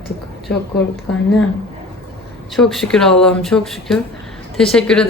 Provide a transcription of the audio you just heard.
Çok korktuk anne. Çok şükür Allah'ım, çok şükür. Teşekkür ederim.